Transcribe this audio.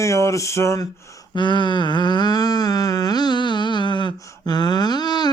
Ağlıyorsun.